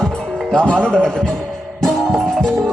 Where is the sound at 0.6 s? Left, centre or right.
Centre.